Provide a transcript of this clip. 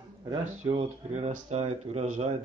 Растет, прирастает, урожай.